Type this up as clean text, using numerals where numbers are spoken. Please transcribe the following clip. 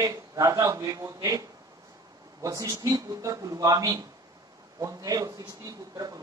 राजा हुए वो थे वशिष्ठी पुत्र पुलवामी। कौन थे? वशिष्ठी पुत्र।